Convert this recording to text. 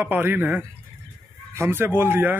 पाढ़ी ने हमसे बोल दिया।